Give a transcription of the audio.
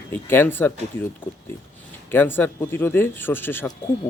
এই ক্যান্সার প্রতিরোধ করতে। ক্যান্সার প্রতিরোধে সর্ষে শাক খুব।